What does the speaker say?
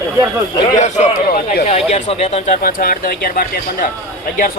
1100 કરો, 1100, 2, 3, 4, 5, 6, 8, 10, 11, 12, 13, 15, 1100.